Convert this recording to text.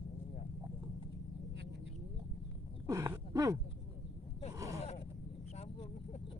Sambung.